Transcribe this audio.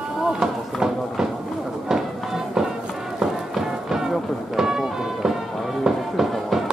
カーブとかスライダーとか何やろ。チェンジアップみたいなフォークみたいな、あれ面白い球。